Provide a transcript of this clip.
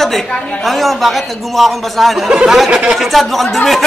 Eh. Sabi ko, bakit nagmumukha akong basahan? Bakit si Chad mukhang dumi?